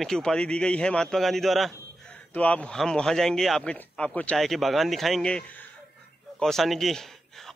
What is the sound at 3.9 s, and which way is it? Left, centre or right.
Speech, centre.